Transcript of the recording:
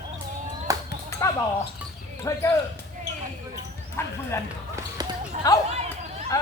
บ้าบอเพอเจอ พันเฟือน เอา